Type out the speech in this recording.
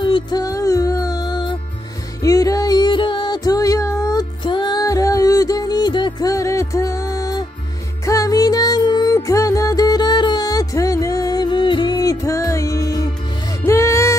歌うわ。ゆらゆらと酔ったら腕に抱かれて、髪なんか撫でられて眠りたい。ね。